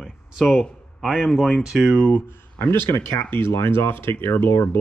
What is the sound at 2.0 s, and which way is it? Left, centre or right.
Speech, left.